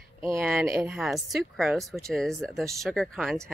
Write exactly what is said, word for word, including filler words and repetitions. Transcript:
And it has sucrose, which is the sugar content.